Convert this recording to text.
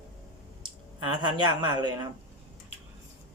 หาทานยากมากเลยนะครับ